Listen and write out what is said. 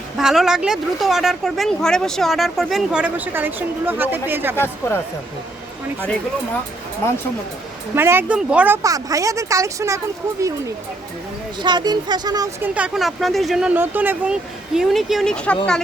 ভালো লাগলে দ্রুত অর্ডার করবেন, ঘরে বসে অর্ডার করবেন, ঘরে বসে কালেকশনগুলো হাতে পেয়ে যাবেন। কাজ করা আছে আপু। আর অনেক সুন্দর। এগুলো মানসম্মত। মানে একদম বড় ভাইয়াদের কালেকশন এখন খুব ইউনিক। স্বাধীন ফ্যাশন হাউস কিন্তু এখন আপনাদের জন্য নতুন এবং ইউনিক ইউনিক সব।